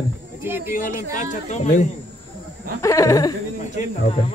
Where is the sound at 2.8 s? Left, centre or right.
Centre.